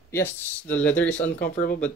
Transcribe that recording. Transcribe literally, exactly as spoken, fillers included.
Yes, the leather is uncomfortable, but